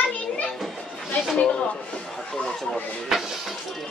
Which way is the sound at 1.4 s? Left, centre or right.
Left.